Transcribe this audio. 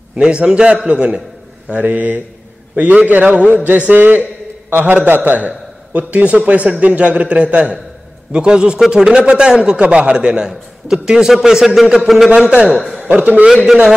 नहीं समझा आप लोगों ने? अरे मैं ये कह रहा हूं, जैसे आहार दाता है वो 365 दिन जागृत रहता है, because उसको थोड़ी ना पता है हमको कब आहार देना है, तो 365 दिन का पुण्य बांधता है वो, और तुम एक दिन आहार।